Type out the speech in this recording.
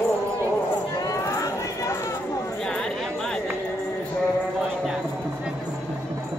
யாரு அம்மா அது? கோவிந்தா.